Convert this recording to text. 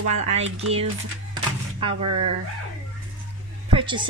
While I give our purchases.